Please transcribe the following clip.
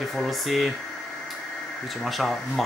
Folosi, zicem așa,